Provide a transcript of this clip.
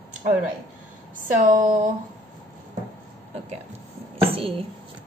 All right, so okay, let me see.